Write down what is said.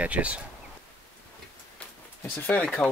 Edges. It's a fairly cold